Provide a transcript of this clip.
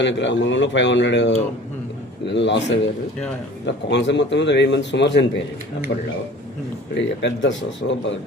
అనే గ్రామంలో 500 లాస్ అయ్యారు. ఇలా కోనసీమ మొత్తం మీద 1000 మంది సుమారు చనిపోయారు అప్పట్లో. పెద్ద సూపర్.